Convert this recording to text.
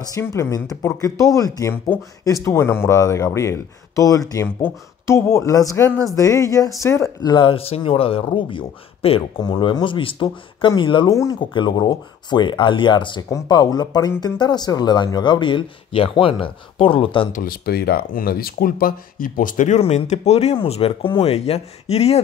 Simplemente porque todo el tiempo estuvo enamorada de Gabriel, todo el tiempo tuvo las ganas de ella ser la señora de Rubio, pero como lo hemos visto, Camila lo único que logró fue aliarse con Paula para intentar hacerle daño a Gabriel y a Juana, por lo tanto les pedirá una disculpa y posteriormente podríamos ver cómo ella iría.